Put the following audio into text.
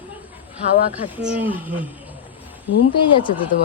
হাওয়া খাচ্ছি, ঘুম পেয়ে যাচ্ছে তো তোমার।